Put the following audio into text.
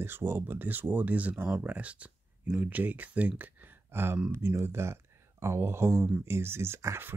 This world, but this world isn't our rest. You know, Jake think, you know, that our home is Africa.